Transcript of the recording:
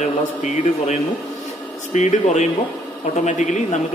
ഉള്ള സ്പീഡ് കുറയുന്നു. സ്പീഡ് കുറയുമ്പോൾ ഓട്ടോമാറ്റിക്കലി നമുക്ക്